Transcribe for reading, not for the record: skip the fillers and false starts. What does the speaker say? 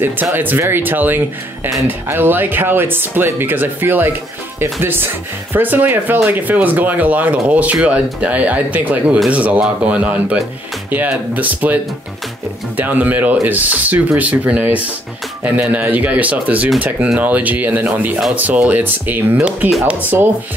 It's very telling, and I like how it's split because I feel like if this, personally, I felt like if it was going along the whole shoe, I'd think like, ooh, this is a lot going on. But yeah, the split down the middle is super, super nice. And then you got yourself the Zoom technology, and then on the outsole, it's a milky outsole.